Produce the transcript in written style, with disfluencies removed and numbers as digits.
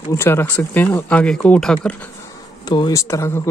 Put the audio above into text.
ऊंचा रख सकते हैं आगे को उठाकर। तो इस तरह का।